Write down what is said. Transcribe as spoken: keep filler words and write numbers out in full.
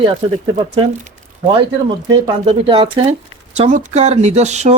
আছে, দেখতে পাচ্ছেন হোয়াইটের মধ্যে পাঞ্জাবিটা আছে, চমৎকার নিজস্ব।